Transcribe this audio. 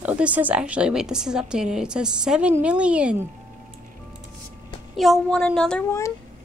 Oh, this says actually, wait, this is updated. It says 7 million. Y'all want another one?